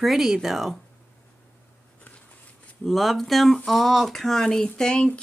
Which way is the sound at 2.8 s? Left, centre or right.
Centre.